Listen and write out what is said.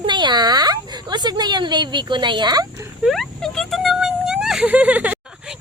Na yan? Busog na yan, baby ko na yan? Hmm? Ang cute naman yan ah.